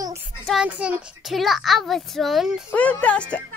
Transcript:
Dancing to the other songs. We'll dance to.